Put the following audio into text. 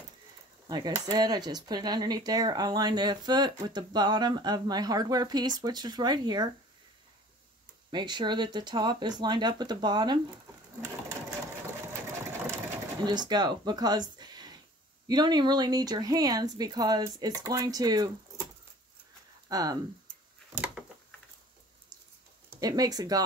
Like I said, I just put it underneath there. I line the foot with the bottom of my hardware piece, which is right here. Make sure that the top is lined up with the bottom. And just go, because you don't even really need your hands, because it's going to, it makes a guide.